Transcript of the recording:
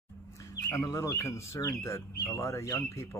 I'm a little concerned that a lot of young people